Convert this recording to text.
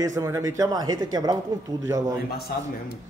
Mano. Já metia a marreta, quebrava com tudo já logo. É embaçado mesmo.